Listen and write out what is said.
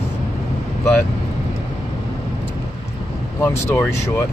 But long story short,